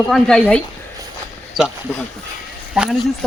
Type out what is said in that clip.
দোকান চাই ভাই। চ দোকান। টাকা নিছিস তো?